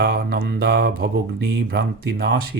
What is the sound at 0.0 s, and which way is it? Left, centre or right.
Speech, right.